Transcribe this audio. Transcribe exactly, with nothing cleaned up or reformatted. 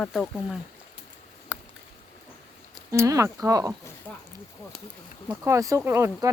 ตกลงมา อืมหมักข้อ หมักข้อสุกหล่นก็